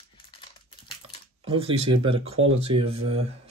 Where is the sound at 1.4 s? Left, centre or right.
Centre.